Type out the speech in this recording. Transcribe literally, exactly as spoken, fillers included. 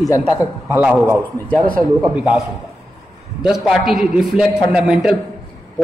की जनता का भला होगा, उसमें ज़्यादा से लोगों का विकास होगा। Thus party reflect fundamental।